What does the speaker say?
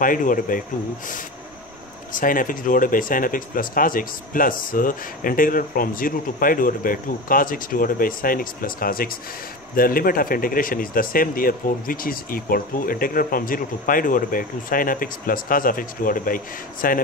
Pi divided by 2 sin of x divided by sin of x plus cos x plus integral from 0 to pi divided by 2 cos x divided by sin x plus cos x. The limit of integration is the same, therefore which is equal to integral from 0 to pi divided by 2 sin of x plus cos of x divided by sin of